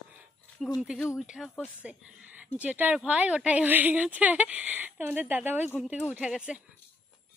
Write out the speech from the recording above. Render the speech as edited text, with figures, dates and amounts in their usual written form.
ঘুম থেকে উঠে পড়ছে, যেটার ভয় ওটাই হয়ে গেছে। তোমাদের দাদাভাই ঘুম থেকে উঠে গেছে।